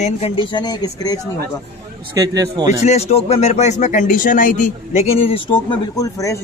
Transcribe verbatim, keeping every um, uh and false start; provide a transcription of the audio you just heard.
Condition है, एक scratch नहीं होगा। स्क्रैचलेस फोन है। पिछले स्टॉक में मेरे पास इसमें कंडीशन आई थी, लेकिन इस स्टॉक में बिल्कुल फ्रेश।